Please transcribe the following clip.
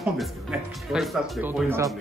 本ですけどね、ドレスアップでこういうのあるんで。